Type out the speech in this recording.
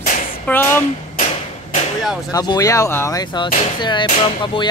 From Cabuyao. Cabuyao. Okay, so si sir ay from Cabuyao.